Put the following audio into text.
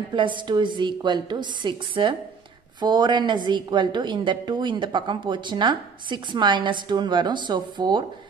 Plus 2 is equal to 6. 4n is equal to இந்த 2 இந்த பக்கம் போச்சுன்னா 6 minus 2 வரும். So 4.